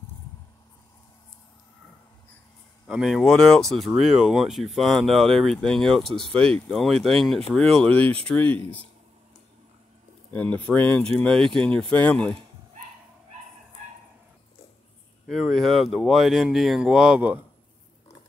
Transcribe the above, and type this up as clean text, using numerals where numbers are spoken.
I mean, what else is real once you find out everything else is fake? The only thing that's real are these trees and the friends you make in your family. Here we have the white Indian guava.